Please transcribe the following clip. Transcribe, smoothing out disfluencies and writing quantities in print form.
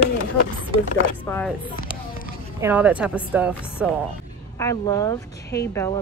It helps with dark spots and all that type of stuff. So I love Kaebella